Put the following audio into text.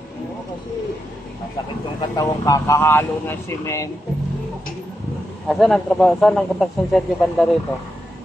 Oo, kasi masakit yung katawang kakahalo ng simento. Asan ang trabaho? Saan ang construction site yung banda rito?